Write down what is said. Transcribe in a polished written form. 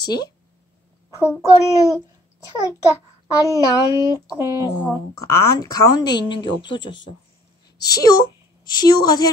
그거는 책에 안 나온 거. 가운데 있는 게 없어졌어. 시우? 시우가 새로.